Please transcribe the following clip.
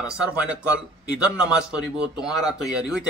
ARSAr fuain ókkol Idor nomaz foribó, tuáñra toiyari ói.